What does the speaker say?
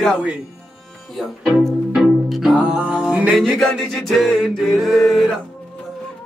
We nenyika ndichitenderera.